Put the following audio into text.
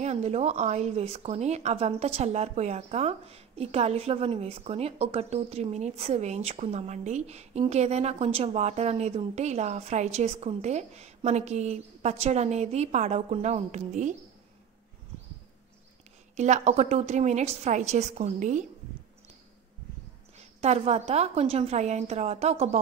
అందులో ఆయిల్ వేసుకొని అవంతా చల్లారిపోయాక ఈ కాలీఫ్లవర్ని వేసుకొని ఒక 2-3 మినిట్స్ వేయించుకుందామండి. ఇంకేదైనా కొంచెం వాటర్ అనేది ఉంటే ఇలా ఫ్రై చేసుకుంటే మనకి పచ్చడి అనేది పాడవకుండా ఉంటుంది. ఇలా ఒక 2-3 మినిట్స్ ఫ్రై చేసుకోండి. తర్వాత కొంచెం ఫ్రై అయిన తర్వాత ఒక